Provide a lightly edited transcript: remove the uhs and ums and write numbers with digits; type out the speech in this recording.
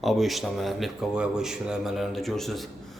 Abo işləmə, lepkavoy abo işləmələrində görürsüz.